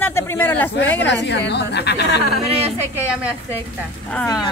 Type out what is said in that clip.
Primero la suegra. Sí, pero yo sé que ella me acepta. Ah.